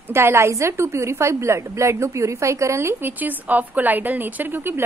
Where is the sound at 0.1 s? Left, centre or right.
Right.